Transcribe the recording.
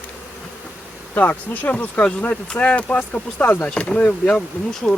Так, ну що я вам тут скажу, знаєте, це пастка пуста, значить. Я мушу.